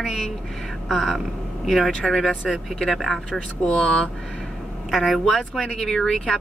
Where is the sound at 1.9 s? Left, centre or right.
Centre.